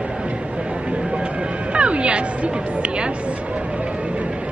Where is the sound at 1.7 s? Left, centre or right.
Right.